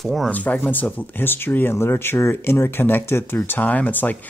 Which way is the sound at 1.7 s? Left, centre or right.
Left.